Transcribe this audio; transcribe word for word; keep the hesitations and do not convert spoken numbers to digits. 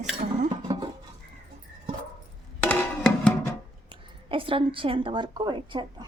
వేస్తాను. ఎసరు వచ్చేంత వరకు వెయిట్ చేద్దాం.